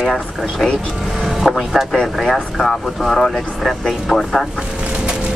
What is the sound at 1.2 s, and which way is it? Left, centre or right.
Speech, centre.